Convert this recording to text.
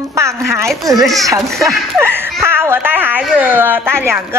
绑孩子的绳啊，怕我带孩子带两个。